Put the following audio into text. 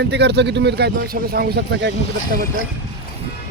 विनंती करतो की तुम्ही काय दोन शब्द सांगू शकता का एकमुखी दत्ताबद्दल?